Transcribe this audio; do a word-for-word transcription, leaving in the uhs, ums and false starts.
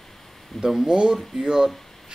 The more you are